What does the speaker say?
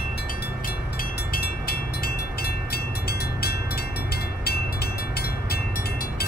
(no speech)